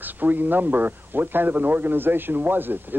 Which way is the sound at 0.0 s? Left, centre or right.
Right.